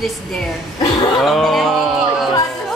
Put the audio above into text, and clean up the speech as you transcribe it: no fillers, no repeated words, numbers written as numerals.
This dare. Oh.